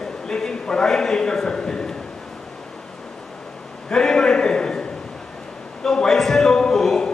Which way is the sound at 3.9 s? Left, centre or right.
Centre.